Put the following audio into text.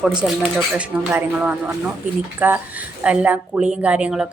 ചെല്ലുമ്പോൾ എന്തോ പ്രശ്നവും കാര്യങ്ങളോ ആണെന്ന് പറഞ്ഞു. പിന്നെ ഇക്ക എല്ലാം കുളിയും കാര്യങ്ങളൊക്കെ.